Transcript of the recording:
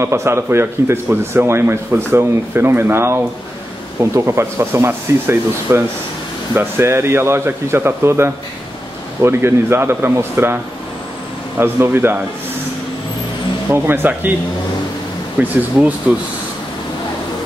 Semana passada foi a quinta exposição, aí, uma exposição fenomenal, contou com a participação maciça aí dos fãs da série e a loja aqui já está toda organizada para mostrar as novidades. Vamos começar aqui com esses bustos.